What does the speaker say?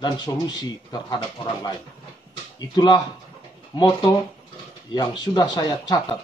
Dan solusi terhadap orang lain. Itulah moto yang sudah saya catat.